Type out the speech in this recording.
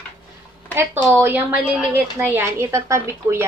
Ito, yung maliliit na yan, itatabi ko yan.